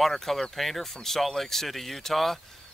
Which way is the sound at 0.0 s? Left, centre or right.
Centre.